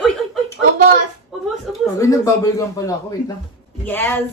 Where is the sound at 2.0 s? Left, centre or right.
Centre.